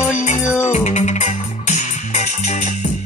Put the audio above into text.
You.